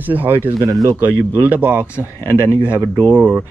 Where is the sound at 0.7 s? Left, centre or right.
Right.